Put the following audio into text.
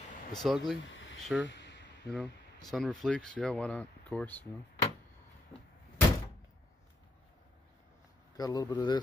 It's ugly, sure, you know, sunroof leaks, yeah, why not, of course, you know. Got a little bit of this.